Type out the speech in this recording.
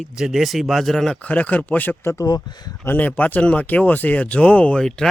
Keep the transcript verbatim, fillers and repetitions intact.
જે દેશી બાજરાના ખરેખર પોષક તત્વો અને પાચનમાં કેવો છે એ જોવો હોય, ટ્રાય.